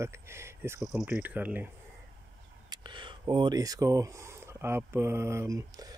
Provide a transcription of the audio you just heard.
तक इसको कंप्लीट कर लें। और इसको आप।